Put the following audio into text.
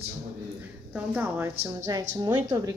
Então tá ótimo, gente. Muito obrigada.